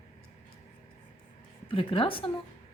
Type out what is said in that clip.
Прикрасимо.